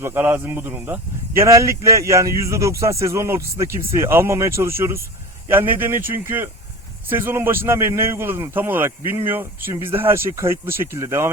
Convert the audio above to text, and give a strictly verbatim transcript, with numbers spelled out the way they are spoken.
Bak arazim bu durumda. Genellikle yani yüzde doksan sezonun ortasında kimseyi almamaya çalışıyoruz. Yani nedeni çünkü sezonun başından beri ne uyguladığını tam olarak bilmiyor. Şimdi bizde her şey kayıtlı şekilde devam.